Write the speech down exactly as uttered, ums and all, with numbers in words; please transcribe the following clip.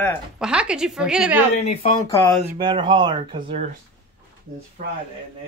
Well, how could you forget about... If you get any phone calls, you better holler, because there's it's Friday and they.